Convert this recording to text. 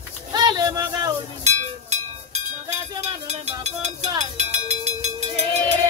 Ele manga oli. Manga se madanm pa konn kay la o.